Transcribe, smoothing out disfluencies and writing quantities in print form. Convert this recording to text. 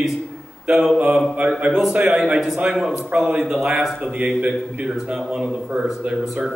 Though I will say I designed what was probably the last of the 8-bit computers, not one of the first. There were certainly